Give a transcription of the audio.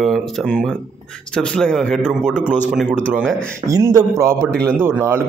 ஸ்டெப்ஸில் headroom போட்டு close பண்ணி கொடுத்துருவாங்க. இந்த ப்ராப்பர்ட்டிலேருந்து ஒரு 4